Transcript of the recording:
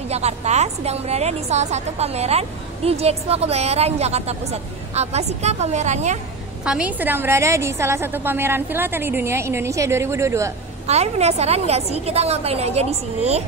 Jakarta sedang berada di salah satu pameran di JIExpo Kemayoran, Jakarta Pusat. Apa sih Kak pamerannya? Kami sedang berada di salah satu pameran Filateli Dunia Indonesia 2022. Kalian penasaran nggak sih kita ngapain aja di sini?